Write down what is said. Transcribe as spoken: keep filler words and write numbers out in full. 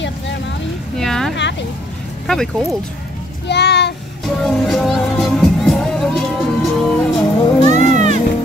Up there, Mommy. Yeah. Happy. Probably cold. Yeah.